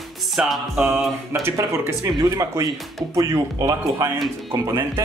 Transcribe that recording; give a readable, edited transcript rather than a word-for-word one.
Sa, znači, preporuke svim ljudima koji kupuju ovako high-end komponente.